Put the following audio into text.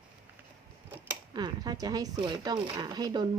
ถ้าจะให้สวยต้องให้โดน